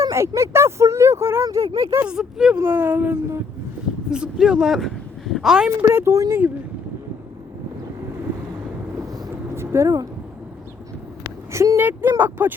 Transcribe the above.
Ekmekler fırlıyor Koray amca. Ekmekler zıplıyor bunlar aralarında. Zıplıyorlar. I'm bread oyunu gibi. Tiplere bak. Şunu netliğin bak paça.